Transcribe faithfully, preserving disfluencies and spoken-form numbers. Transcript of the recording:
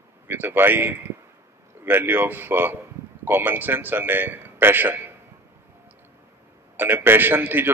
With a high value of common sense અને passion, અને પેશનથી જો.